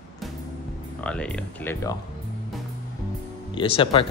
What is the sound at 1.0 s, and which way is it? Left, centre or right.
Speech, centre.